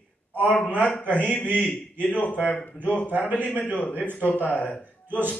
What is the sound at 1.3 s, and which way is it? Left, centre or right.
Speech, left.